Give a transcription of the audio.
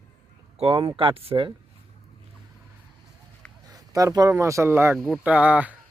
কম কাটছে। তারপর মাশাল্লাহ গোটা।